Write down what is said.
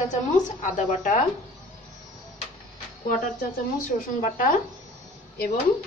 চামচ আদা বাটা, কোয়ার্টার চা চামচ রসুন বাটা এবং